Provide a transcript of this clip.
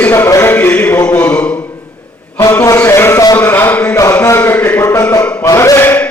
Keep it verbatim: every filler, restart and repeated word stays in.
ದೇಶದ ಪ್ರಗತಿ ಎಲ್ಲಿ ಹೋಗ್ಬೋದು? ಹತ್ತು ವರ್ಷ, ಎರಡ್ ಸಾವಿರದ ನಾಲ್ಕರಿಂದ ಹದಿನಾಲ್ಕಕ್ಕೆ ಕೊಟ್ಟಂತ ಫಲವೇ.